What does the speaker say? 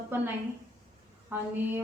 पण नाही आणि.